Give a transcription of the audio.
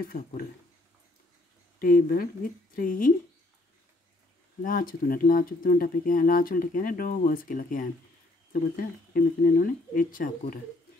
F අකුර. Table with three ලාච්චු තුනට. ලාච්චු තුනට අපි කියන්නේ, ලාච්චු වලට කියන්නේ drawers කියලා කියන්නේ. එතකොට අපි මෙතන එන්න ඕනේ H අකුර.